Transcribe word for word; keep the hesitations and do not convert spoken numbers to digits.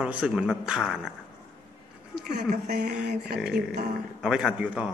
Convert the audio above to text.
รู้สึกเหมือนแบบถ่านอะ ค่ะกาแฟขัดผิวต่อ เอาไปขัดผิวต่อ